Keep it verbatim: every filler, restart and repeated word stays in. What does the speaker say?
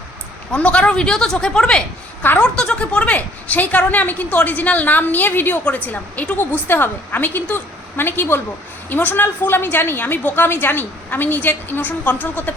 অন্য কারোর ভিডিও তো চোখে পড়বে, কারোর তো চোখে পড়বে। সেই কারণে আমি কিন্তু অরিজিনাল নাম নিয়ে ভিডিও করেছিলাম, এইটুকু বুঝতে হবে। আমি কিন্তু মানে কি বলবো, ইমোশনাল ফুল আমি জানি, আমি বোকা আমি জানি, আমি নিজে ইমোশন কন্ট্রোল করতে।